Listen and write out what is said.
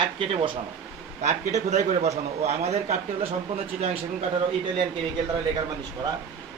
কাঠ কেটে বসানো, কাঠ কেটে খোদাই করে বসানো। ও আমাদের কাঠটি হলো সম্পূর্ণ চিটাগং সেগুন কাঠের ইটালিয়ান কেমিক্যাল দ্বারা লেকার বার্নিশ করা।